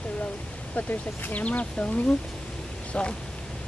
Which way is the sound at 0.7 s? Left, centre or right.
Left.